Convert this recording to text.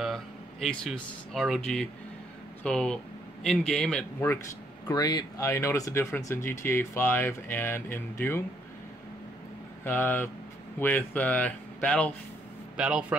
Asus ROG. So in game it works great. I noticed a difference in GTA 5 and in Doom. With Battlefront.